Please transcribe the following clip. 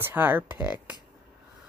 Guitar pick.